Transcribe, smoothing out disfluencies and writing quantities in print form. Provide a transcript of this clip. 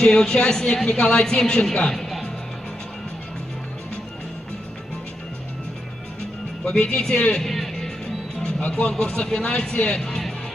Участник Николай Тимченко. Победитель конкурса пенальти.